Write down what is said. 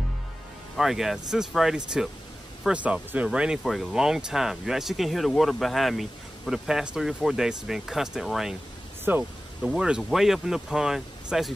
All right guys, this is Friday's tip. First off, it's been raining for a long time. You actually can hear the water behind me for the past 3 or 4 days. It's been constant rain. So the water is way up in the pond. It's actually